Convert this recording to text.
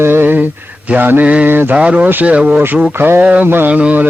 ધ્યાને ધારો સેવો સુખ માણો.